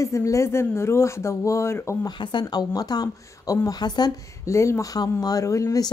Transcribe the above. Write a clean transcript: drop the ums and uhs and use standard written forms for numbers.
لازم نروح دوار أم حسن أو مطعم أم حسن للمحمر.